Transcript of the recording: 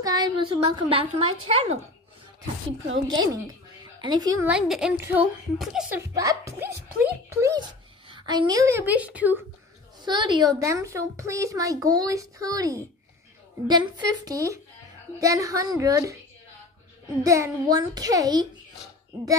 Guys, welcome back to my channel, Tachi Pro Gaming. And if you like the intro, please subscribe, please, please, please. I nearly reached to 30 of them, so please, my goal is 30, then 50, then 100, then 1K, then